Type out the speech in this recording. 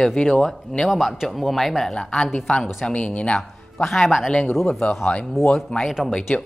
Video ấy, nếu mà bạn chọn mua máy mà lại là anti-fan của Xiaomi như nào? Có hai bạn đã lên group vật vờ hỏi mua máy trong 7 triệu.